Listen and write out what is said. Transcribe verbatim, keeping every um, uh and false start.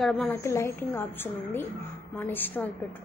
ఇక్కడ మనకి lighting option ఉంది, మన ఇష్టం అది పెట్టు.